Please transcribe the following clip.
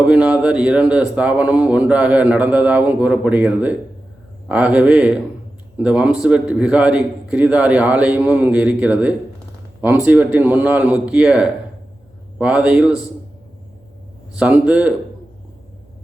கோபிநாதர் இரண்டு ஸ்தாபனமும் ஒன்றாக நடந்ததாகவும் கூறப்படுகிறது. ஆகவே இந்த வம்சிவட் விகாரி கிரிதாரி ஆலயமும் இங்கு இருக்கிறது. வம்சிவட்டின் முன்னால் முக்கிய பாதையில் சந்து.